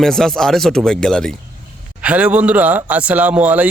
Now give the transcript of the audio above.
Messrs RS auto bike gallery. Hello বন্ধুরা, আসসালামু আলাইকুম।